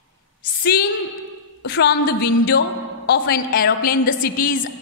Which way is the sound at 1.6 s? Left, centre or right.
Left.